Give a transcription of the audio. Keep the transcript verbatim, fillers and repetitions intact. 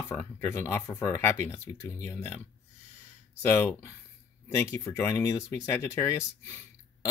There's an offer for happiness between you and them. So thank you for joining me this week, Sagittarius.